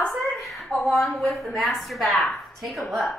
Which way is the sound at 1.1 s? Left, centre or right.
Centre.